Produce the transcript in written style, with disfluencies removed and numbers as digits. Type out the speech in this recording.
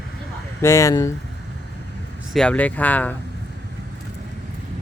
แม่น เสียบเลยค่ะ